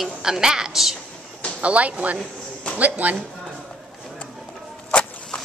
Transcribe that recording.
A match, a light one, lit one.